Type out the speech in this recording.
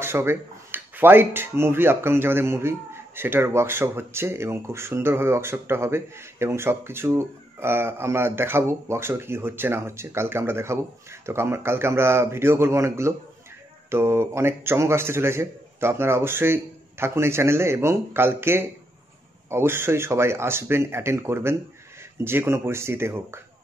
ওয়ার্কশপে fight movie, upcoming যে আমাদের মুভি, সেটার ওয়ার্কশপ হচ্ছে এবং খুব সুন্দরভাবে ওয়ার্কশপটা হবে এবং সব কিছু আমরা দেখাবো ওয়ার্কশপে কী হচ্ছে না হচ্ছে, কালকে আমরা দেখাবো। তো কালকে আমরা ভিডিও করবো অনেকগুলো, তো অনেক চমক আসতে চলেছে। তো আপনারা অবশ্যই থাকুন এই চ্যানেলে এবং কালকে অবশ্যই সবাই আসবেন, অ্যাটেন্ড করবেন, যে কোনো পরিস্থিতিতে হোক।